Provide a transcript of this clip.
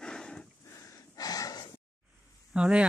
好累啊！